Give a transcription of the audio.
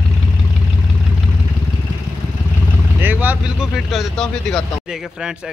एक बार बिल्कुल फिट कर देता हूँ, फिर दिखाता हूँ। देखिए फ्रेंड्स,